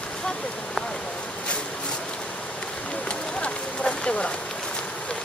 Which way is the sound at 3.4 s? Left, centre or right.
Left.